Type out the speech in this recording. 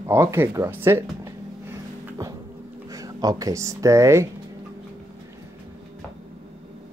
Okay, girl, sit. Okay, stay.